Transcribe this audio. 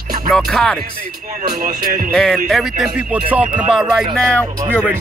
Narcotics. And everything people are talking about right now, we already